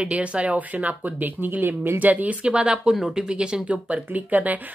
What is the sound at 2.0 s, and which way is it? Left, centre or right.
Speech, right.